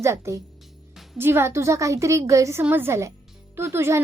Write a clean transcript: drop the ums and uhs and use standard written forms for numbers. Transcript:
जाते. जीवा, तुझा काहीतरी गैरसमज झालाय. तू तुझ्या.